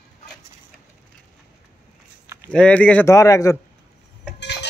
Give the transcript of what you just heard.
এদিকে এসে ধর একজন।